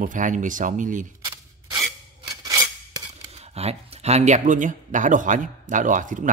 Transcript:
1,2 x 16 mm. Đấy, hàng đẹp luôn nhé, đá đỏ nhé, đá đỏ thì lúc nào.